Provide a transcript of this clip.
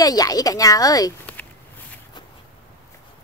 Giấy cả nhà ơi.